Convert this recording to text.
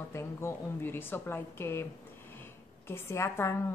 Tengo un beauty supply que sea tan.